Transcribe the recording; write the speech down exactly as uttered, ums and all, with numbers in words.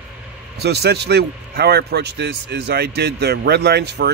So essentially how I approached this is I did the red lines first.